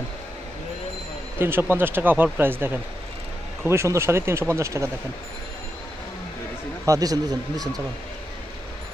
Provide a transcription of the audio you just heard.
350 টাকা offer price. দেখেন খুবই সুন্দর শাড়ি, 350 টাকা। দেখেন, হ্যাঁ দিছেন দিছেন দিছেন, চলুন।